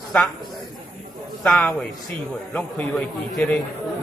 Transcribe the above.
3月、4月拢开花期，这个。